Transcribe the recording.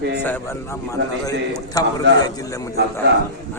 साहेबांना मानणारा एक मोठा वर्ग या जिल्ह्यामध्ये होता.